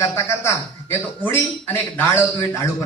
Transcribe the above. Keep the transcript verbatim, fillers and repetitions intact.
કરતા કરતા એ તો ઉડી અને એક ડાળ હતું, એ ડાળ ઉપર.